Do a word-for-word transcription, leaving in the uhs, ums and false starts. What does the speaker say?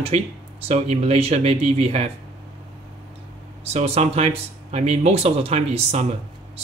So in Malaysia, maybe we have. So sometimes, I mean, most of the time is summer.